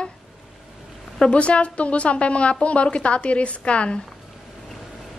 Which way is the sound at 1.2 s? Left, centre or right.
Left.